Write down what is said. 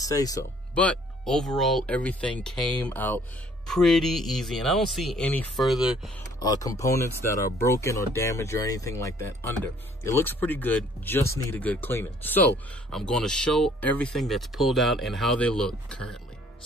Say so. But overall, everything came out pretty easy, and I don't see any further components that are broken or damaged or anything like that under. It looks pretty good, just need a good cleaning. So I'm going to show everything that's pulled out and how they look currently.